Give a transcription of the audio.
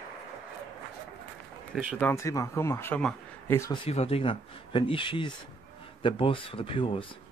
Siehst du da ein Zimmer? Guck mal, schau mal. Explosiver Gegner. Wenn ich schieß, der Boss von der Pyros.